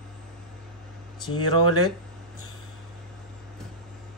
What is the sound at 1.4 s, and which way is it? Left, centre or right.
Speech, centre.